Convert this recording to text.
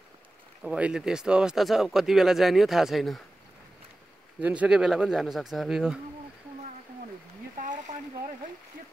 अब अहिले त यस्तो अवस्था छ, अब कति बेला जाने हो थाहा छैन, जुनसुकै बेला पनि जान सक्छ। अब यो।